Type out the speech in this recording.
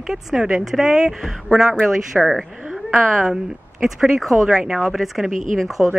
Get snowed in today. We're not really sure. It's pretty cold right now, but it's going to be even colder.